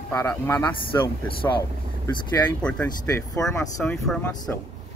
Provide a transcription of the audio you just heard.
Para uma nação, pessoal. Por isso que é importante ter formação e informação.